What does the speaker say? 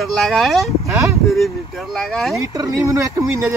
लगा है? हैं? तेरे मीटर लगा है? मीटर नहीं, मैनू एक महीने।